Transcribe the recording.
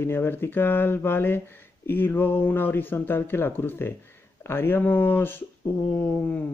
Línea vertical, ¿vale? Y luego una horizontal que la cruce. Haríamos un...